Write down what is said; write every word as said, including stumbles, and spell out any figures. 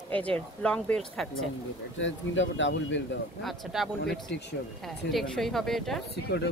এই যে long belt থাকছে। এটা কিন্তু আবার ডাবল বেল্ট দেওয়া। আচ্ছা, ডাবল বেল্ট। টেকসই হবে। হ্যাঁ, টেকসই হবে এটা। সিকোটা।